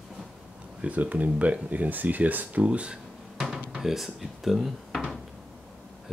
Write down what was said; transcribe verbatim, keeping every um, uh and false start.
Okay, so putting back, you can see he has stools, he has eaten.